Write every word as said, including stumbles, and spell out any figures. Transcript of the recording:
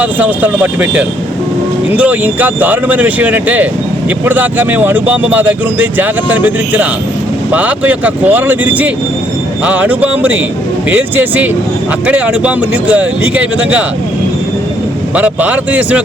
సంస్థలను మట్టుపెట్టారు. ఇందులో ఇంకా దారుణమైన విషయం ఏంటంటే, ఇప్పటిదాకా మేము అణుబాంబు మా దగ్గర ఉంది జాగ్రత్తని బెదిరించిన పాక్ యొక్క కోరలు విరిచి ఆ అణుబాంబుని పేల్చేసి అక్కడే అణుబాంబు లీక్ లీక్ అయ్యే విధంగా మన భారతదేశం.